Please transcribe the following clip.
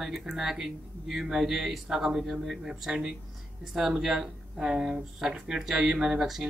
लिखना है कि ये मुझे इस तरह का मुझे वेबसाइट नहीं, इस तरह मुझे सर्टिफिकेट चाहिए, मैंने वैक्सीन।